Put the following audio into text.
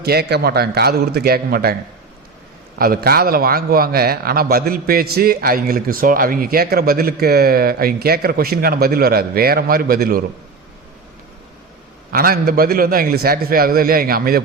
கேட்க மாட்டாங்க, காது கொடுத்து கேட்க மாட்டாங்க. அது காதில் வாங்குவாங்க. ஆனால் பதில் பேச்சு அவங்களுக்கு அவங்க கேட்குற பதிலுக்கு, அவங்க கேட்குற கொஷினுக்கான பதில் வராது, வேறு மாதிரி பதில் வரும். ஆனால் இந்த பதில் வந்து அவங்களுக்கு சாட்டிஸ்ஃபை ஆகுதோ இல்லையா, அவங்க அமைதியாக.